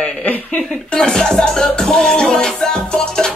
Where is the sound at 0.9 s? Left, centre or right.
Centre.